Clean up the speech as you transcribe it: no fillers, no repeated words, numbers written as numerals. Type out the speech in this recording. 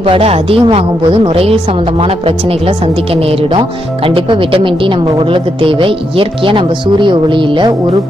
அதிகமாகும் போது நுரையீரல் சம்பந்தமான பிரச்சனைகளை சந்திக்க நேரிடும். கண்டிப்பாக விட்டமின் டி நம்ம உடலுக்கு தேவை. இயற்கையாக நம்ம சூரிய ஒளியில் ஒரு